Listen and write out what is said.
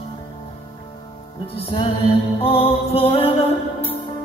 But you said it all forever.